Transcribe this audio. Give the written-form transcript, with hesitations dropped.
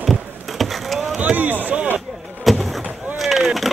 Ai saa!